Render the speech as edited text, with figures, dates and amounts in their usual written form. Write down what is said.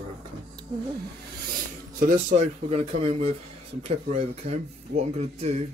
So this side we're going to come in with some clipper overcomb. What I'm going to do